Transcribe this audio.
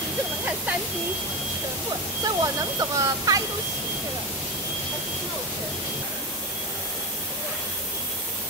这个能看3D，全部，所以我能怎么拍都行，这个。还是冒险。